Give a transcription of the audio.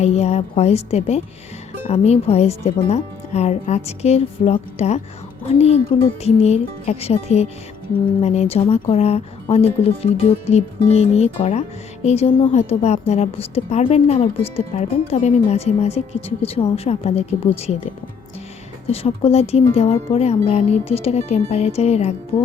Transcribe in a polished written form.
ভাইয়া ভয়েস দেবে, আমি ভয়েস দেব না। আর আজকের ভ্লগটা অনেকগুলো দিনের একসাথে মানে জমা করা, অনেকগুলো ভিডিও ক্লিপ নিয়ে নিয়ে করা, এই জন্য হয়তো বা আপনারা বুঝতে পারবেন না, আবার বুঝতে পারবেন। তবে আমি মাঝে মাঝে কিছু কিছু অংশ আপনাদেরকে বুঝিয়ে দেব। তো সবগুলা ডিম দেওয়ার পরে আমরা নির্দিষ্ট একটা টেম্পারেচারে রাখবো।